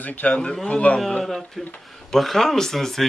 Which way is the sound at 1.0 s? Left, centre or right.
Centre.